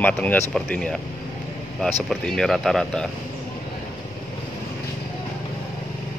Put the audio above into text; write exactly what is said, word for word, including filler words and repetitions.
Matangnya seperti ini ya. Nah, seperti ini rata-rata.